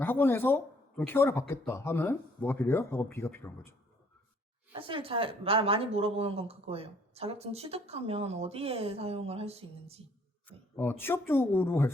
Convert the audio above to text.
학원에서 좀 케어를 받겠다 하면 뭐가 필요해요? 학원비가 필요한 거죠. 사실 잘 많이 물어보는 건 그거예요. 자격증 취득하면 어디에 사용을 할 수 있는지. 취업 쪽으로 갈.